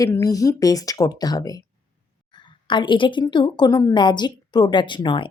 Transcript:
মিহি পেস্ট করতে হবে। আর এটা কিন্তু কোনো ম্যাজিক প্রোডাক্ট নয়।